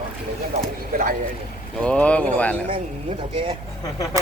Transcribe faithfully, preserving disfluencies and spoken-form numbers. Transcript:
เงินดอกไปหลายเลย โอ้บ่ว่าแล้ว แม่งเงินเถ่าแก